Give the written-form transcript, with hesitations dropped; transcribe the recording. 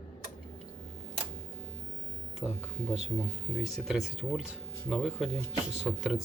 Так, бачимо 230 вольт на виході, 630.